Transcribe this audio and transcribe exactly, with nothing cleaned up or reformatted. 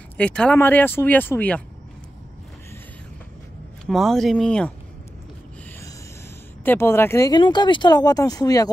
Está la marea subía, subía. Madre mía. ¿Te podrás creer que nunca he visto el agua tan subida?